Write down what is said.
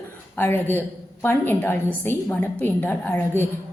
அழகு. பண் என்றால் இசை, வனப்பு என்றால் அழகு.